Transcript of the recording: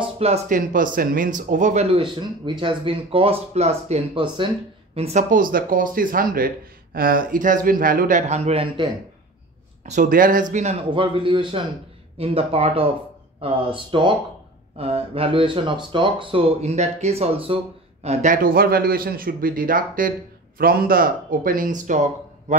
Plus 10% means overvaluation, which has been cost plus 10%. Means suppose the cost is 100, it has been valued at 110. So there has been an overvaluation in the part of stock, valuation of stock. So in that case also, that overvaluation should be deducted from the opening stock.